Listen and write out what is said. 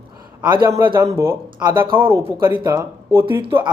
আজ আমরা জানব আদা খাওয়ার উপকারিতা, অতিরিক্ত।